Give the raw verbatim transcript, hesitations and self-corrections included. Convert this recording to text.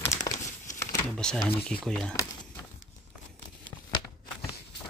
Basahin ni Kikoy ah.